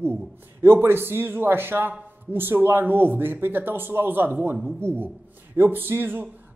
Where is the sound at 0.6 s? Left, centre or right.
Right.